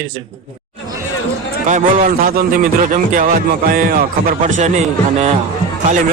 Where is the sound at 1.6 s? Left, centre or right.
Right.